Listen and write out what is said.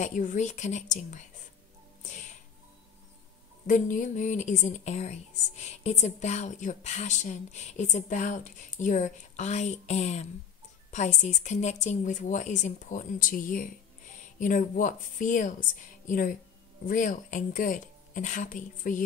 That you're reconnecting with. The new moon is in Aries. It's about your passion. It's about your I am, Pisces, connecting with what is important to you. You know, what feels, you know, real and good and happy for you.